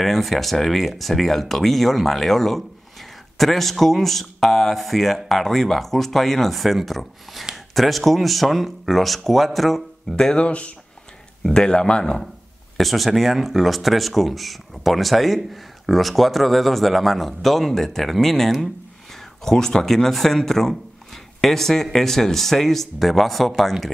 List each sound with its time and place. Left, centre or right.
0.0 s speech: centre
12.7 s speech: centre